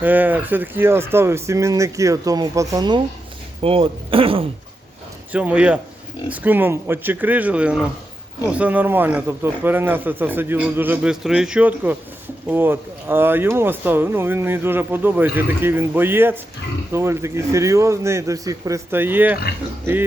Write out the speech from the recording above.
Все-таки я оставив сімінники тому пацану. От. Цьому я з кумом отчекрижили, ну, все нормально, тобто перенесли це все діло дуже швидко і чітко. От. А йому оставив, ну, він мені дуже подобається, такий він боєць, доволі такий серйозний, до всіх пристає. І